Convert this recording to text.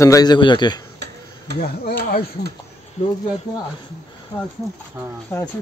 Sunrise देखो जाके। आश्रम लोग जाते हैं, आश्रम आश्रम। हाँ।